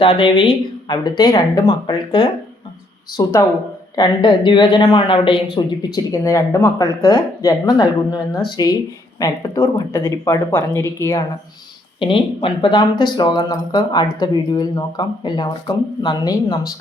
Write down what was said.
സീതാദേവി അവിടുത്തെ രണ്ട് മക്കൾക്ക്, സുതൗ രണ്ട് ദ്വിവചനമാണ് അവിടെയും സൂചിപ്പിച്ചിരിക്കുന്നത്, രണ്ട് മക്കൾക്ക് ജന്മം നൽകുന്നുവെന്ന് ശ്രീ മേൽപ്പത്തൂർ ഭട്ടതിരിപ്പാട് പറഞ്ഞിരിക്കുകയാണ്. ഇനി 9-ാമത്തെ ശ്ലോകം നമുക്ക് അടുത്ത വീഡിയോയിൽ നോക്കാം. എല്ലാവർക്കും നന്ദി, നമസ്കാരം.